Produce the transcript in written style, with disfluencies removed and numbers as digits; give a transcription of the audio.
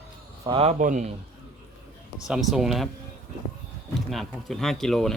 ฝาบน ซัมซุงนะครับ ขนาด 6.5 กิโลนะ